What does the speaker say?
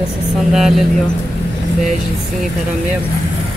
Essa sandália ali, ó, begezinha, caramelo.